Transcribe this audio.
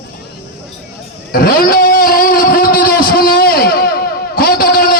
రెండవ రౌండ్ పూర్తి చేసుకున్నాయి. కోటకొండ.